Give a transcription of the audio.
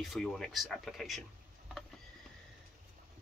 For your next application.